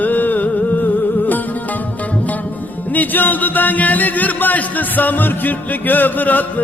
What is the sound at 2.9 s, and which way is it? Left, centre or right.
Speech, left.